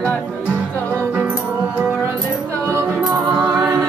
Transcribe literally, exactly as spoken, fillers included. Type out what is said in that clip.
Life a little bit more, a little bit more.